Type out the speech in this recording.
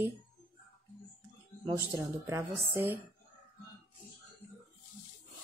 Mostrando pra você.